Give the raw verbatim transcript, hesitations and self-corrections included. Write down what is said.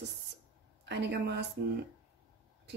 Es einigermaßen